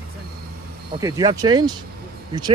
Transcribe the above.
Okay, do you have change? You change?